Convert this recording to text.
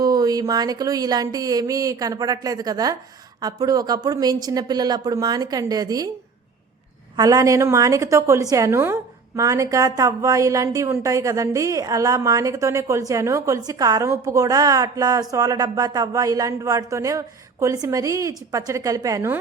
ఈ మానికలు ఇలాంటివి ఏమీ కనపడట్లేదు కదా. అప్పుడు ఒకప్పుడు మేము చిన్నపిల్లలు అప్పుడు మానికండి అది. అలా నేను మానికతో కొలిచాను. మానిక, తవ్వ ఇలాంటివి ఉంటాయి కదండి, అలా మానికతోనే కొలిచాను. కొలిచి కారం ఉప్పు కూడా అట్లా సోల డబ్బా, తవ్వ ఇలాంటి వాటితోనే కొలిసి మరీ పచ్చడి కలిపాను.